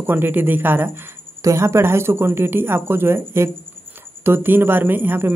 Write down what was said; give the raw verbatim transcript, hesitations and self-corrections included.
Quantity दिखा रहा है। तो यहाँ पे अढ़ाई सौ क्वान्टिटी आपको जो है एक दो तीन बार में यहाँ पे।